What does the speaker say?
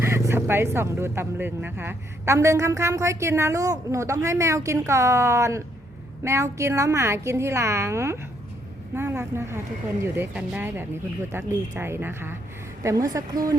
สไปซ์ส่องดูตำลึงนะคะตำลึงค่ำๆค่อยกินนะลูก หนูต้องให้แมวกินก่อน แมวกินแล้วหมากินทีหลัง น่ารักนะคะ ทุกคนอยู่ด้วยกันได้แบบนี้คุณครูตั๊กดีใจนะคะ แต่เมื่อสักครู่